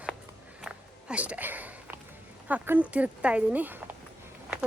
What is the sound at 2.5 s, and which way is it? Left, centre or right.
A woman's voice, centre.